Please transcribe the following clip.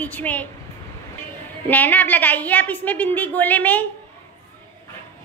बीच में। नैना अब लगाइए आप इसमें बिंदी गोले में।